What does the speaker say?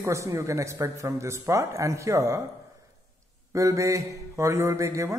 Question you can expect from this part, and here will be, or you will be given